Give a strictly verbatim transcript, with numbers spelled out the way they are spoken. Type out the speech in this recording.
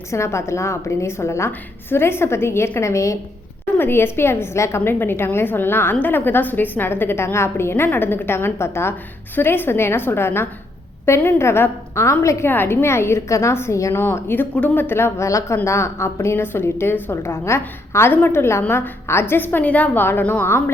பார்த்துலாம் அப்படின்னே சொல்லலாம். சுரேஷை பற்றி ஏற்கனவே பானுமதி எஸ்பி ஆஃபீஸில் கம்ப்ளைண்ட் பண்ணிட்டாங்களே சொல்லலாம். அந்த அளவுக்கு தான் சுரேஷ் நடந்துக்கிட்டாங்க. அப்படி என்ன நடந்துக்கிட்டாங்கன்னு பார்த்தா, சுரேஷ் வந்து என்ன சொல்கிறாருன்னா, பெண்ணுன்றவ ஆம்பளைக்கு அடிமையாக இருக்க தான் செய்யணும், இது குடும்பத்தில் வழக்கம்தான் அப்படின்னு சொல்லிட்டு சொல்கிறாங்க. அது மட்டும் இல்லாமல் அட்ஜஸ்ட் பண்ணி தான் வாழணும், ஆம்பளை.